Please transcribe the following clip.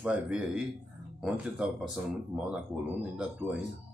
Vai ver aí. Ontem eu estava passando muito mal na coluna, ainda estou ainda.